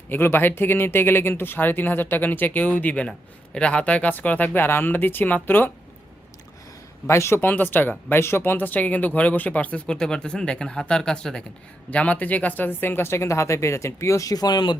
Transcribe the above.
এগুলো বাহির থেকে নিতে গেলে কিন্তু 3500 টাকা নিচে কেউ দিবে না। এটা হাতায় কাজ করা থাকবে। আর আমরা দিচ্ছি মাত্র 2250 টাকা। 2250 টাকা কিন্তু ঘরে বসে পারচেস করতে পারতেছেন। দেখেন হাতার কাজটা দেখেন, জামাতে যে কাজটা আছে সেম কাজটা কিন্তু হাতায় পেয়ে যাচ্ছেন, পিওর শিফনের মধ্যে।